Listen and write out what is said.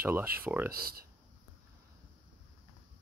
A lush forest.